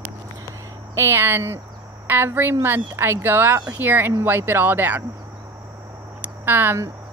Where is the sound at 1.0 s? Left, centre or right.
Right.